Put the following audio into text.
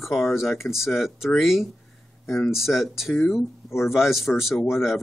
Cards, I can set 3 and set 2, or vice versa, whatever.